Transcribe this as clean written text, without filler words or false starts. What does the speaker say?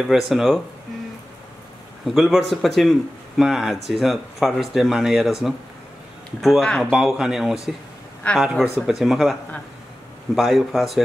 Celebration हो। गुलि वर्षपछि मा झीसं फादर्स डे माने यात नु? बुवा बाउ खाने औंसी। 8 वर्षपछि मखु ला? बायु ख्वाः स्वये।